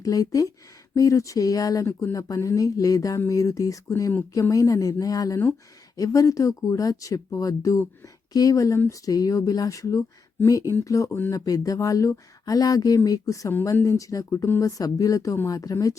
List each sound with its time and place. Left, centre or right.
0.0 s speech: left